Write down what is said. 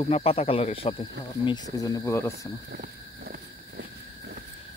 না পাতা কালারের সাথে মিক্স, এই জন্য বোঝা যাচ্ছে না।